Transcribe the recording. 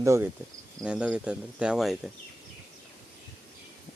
ನೆಂದೋಗೈತೆ. ನೆಂದೋಗೈತೆ ಅಂದರೆ ತೇವ ಐತೆ.